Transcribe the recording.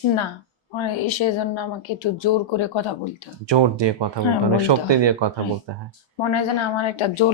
না, মানে সেজন্য আমাকে একটু জোর করে কথা বলতে হয়। জোর দিয়ে কথা বলতে হয়, অনেক শক্তি দিয়ে কথা বলতে হয়। মনে হয় যেন আমার একটা জোর।